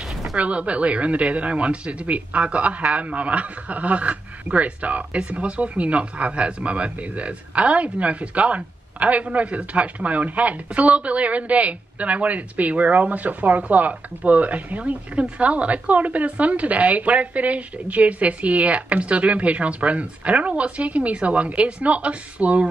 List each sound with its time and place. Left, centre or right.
0.4 s speech: right